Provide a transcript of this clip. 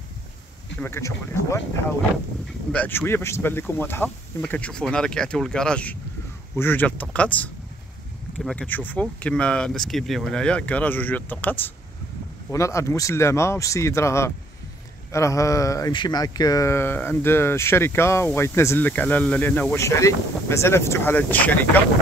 كما كتشوفوا الاخوان، نحاول من بعد شوية باش تبان لكم واضحة. كما كتشوفوا هنا راه كيعطيو الكراج وجوج ديال الطبقات كما كتشوفوا، كما الناس كيبنيو هنايا كراج وجوج ديال الطبقات. وهنا الأرض مسلمة، والسيد راه يمشي معك عند الشركة وغيتنازل لك على، لأنه هو الشاري مازال مفتوح على الشركة.